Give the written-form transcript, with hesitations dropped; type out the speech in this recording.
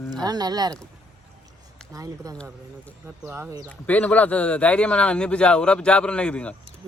அதான் நல்லா இருக்கும். நான் இப்போ தான் சாப்பிடுவேன். எனக்கு உரப்பு ஆகையில. பேனு போல தைரியமாக நாங்கள் நிப்பு உரப்பு சாப்பிட்றோம்னு நினைக்கிறீங்க.